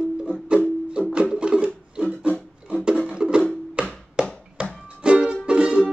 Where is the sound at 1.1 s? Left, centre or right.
Centre.